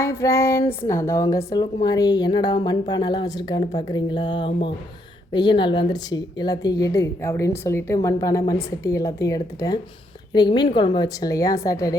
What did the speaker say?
Hi friends, நான் தான் உங்கள் செல்வகுமாரி. என்னடா மண்பானைலாம் வச்சுருக்கான்னு பார்க்குறீங்களா? ஆமாம், வெய்ய நாள் வந்துருச்சு, எல்லாத்தையும் எடு அப்படின்னு சொல்லிட்டு மண்பானை மண் சட்டி எல்லாத்தையும் எடுத்துட்டேன். இன்றைக்கி மீன் குழம்பு வச்சேன் இல்லையா, சாட்டர்டே.